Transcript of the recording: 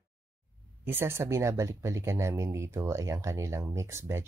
Isa sa binabalik-balikan namin dito ay ang kanilang mixed.